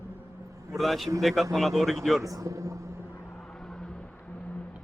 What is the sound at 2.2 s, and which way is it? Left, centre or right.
Speech, right.